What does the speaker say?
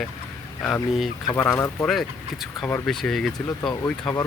আমি খাবার আনার পরে কিছু খাবার বেশি হয়ে গেছিলো, তো ওই খাবার।